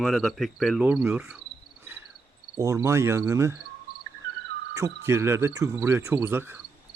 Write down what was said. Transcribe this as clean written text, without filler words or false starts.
Kamerada pek belli olmuyor. Orman yangını çok gerilerde çünkü buraya çok uzak.